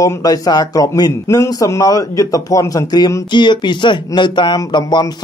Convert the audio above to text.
មដោយសារគ្រាប់មីន និងសំណល់យុទ្ធភណ្ឌសង្គ្រាម ជាពិសេសនៅតាមតំបន់។